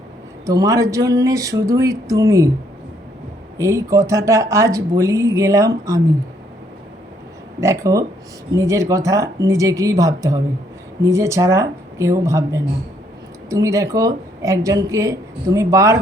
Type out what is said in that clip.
তোমার জন্যে শুধুই তুমি, এই কথাটা আজ বলেই গেলাম আমি। দেখো, নিজের কথা নিজেকেই ভাবতে হবে, নিজে ছাড়া কেউ ভাববে না। তুমি দেখো একজনকে তুমি বার।